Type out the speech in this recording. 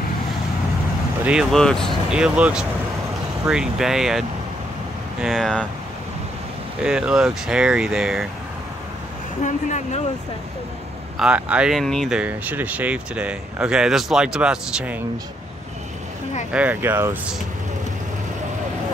But it looks pretty bad. Yeah. It looks hairy there. I did not notice that today. I didn't either. I should have shaved today. Okay, this light's about to change. Okay. There it goes.